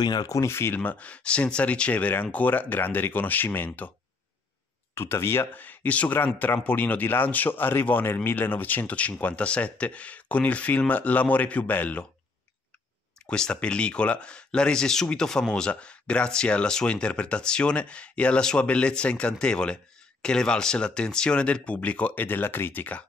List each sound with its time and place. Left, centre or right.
0.4 s speech: left
0.7 s speech: left
4.9 s speech: left
5.5 s speech: left
13.3 s speech: centre
18.4 s speech: centre; by 23.0 s left